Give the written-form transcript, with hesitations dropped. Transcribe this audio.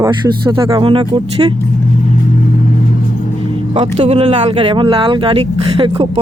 সুস্থতা কামনা করছি। কতগুলো লাল গাড়ি, আমার লাল গাড়ি খুব।